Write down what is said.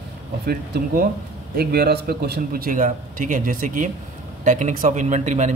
और फिर तुमको एक वेयर हाउस पे क्वेश्चन पूछेगा, ठीक है, जैसे कि techniques of inventory management.